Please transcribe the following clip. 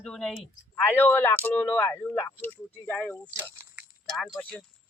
નહીં. આલો લાકડો લો, આલો લાકડું તૂટી જાય એવું છે. તાન પછી.